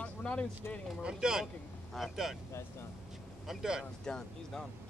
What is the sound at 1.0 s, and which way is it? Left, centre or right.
Speech, centre.